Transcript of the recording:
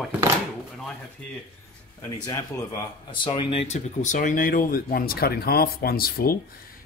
Like a needle, and I have here an example of a sewing needle, typical sewing needle, that one's cut in half, one's full.